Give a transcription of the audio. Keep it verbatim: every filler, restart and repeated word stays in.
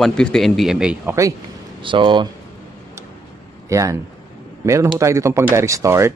one fifty N V M A. Okay. So, ayan. Meron ho tayo ditong pang direct start.